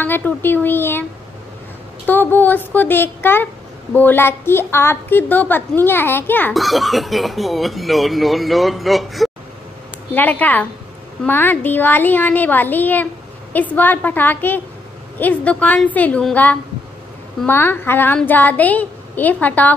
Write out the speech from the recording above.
टांगें टूटी हुई हैं। तो वो उसको देखकर बोला कि आपकी दो पत्नियां हैं क्या? No, no, no, no. लड़का, माँ दिवाली आने वाली है, इस बार पटाखे इस दुकान से लूँगा। माँ, हरामजादे ये फटाकों।